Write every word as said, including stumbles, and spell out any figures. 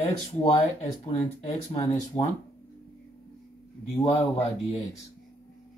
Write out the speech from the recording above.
Xy exponent x minus one dy over dx.